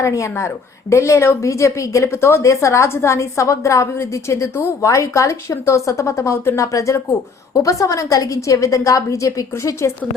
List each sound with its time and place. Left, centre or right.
0.0 s a woman's voice: left
4.9 s a woman's voice: left